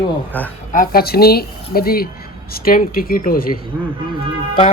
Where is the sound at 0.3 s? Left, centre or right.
Centre.